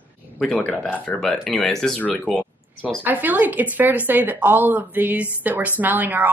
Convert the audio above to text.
We can look it up after, but anyways, this is really cool. It smells. I feel like it's fair to say that all of these that we're smelling are